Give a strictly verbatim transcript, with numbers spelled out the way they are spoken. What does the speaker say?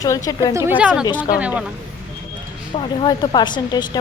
চলছে twenty percent ডিসকাউন্টে, পরে হয়তো পার্সেন্টেজটা।